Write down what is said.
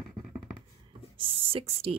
60.